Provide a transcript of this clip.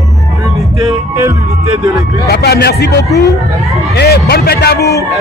L'unité et l'unité de l'Église. Papa, merci beaucoup et bonne fête à vous.